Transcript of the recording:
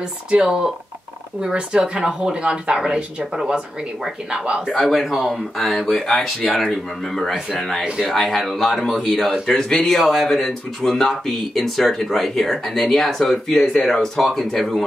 We were still kind of holding on to that relationship, but it wasn't really working that well. I went home and I don't even remember the rest of the night. I had a lot of mojitos. There's video evidence which will not be inserted right here. And then yeah, so a few days later I was talking to everyone.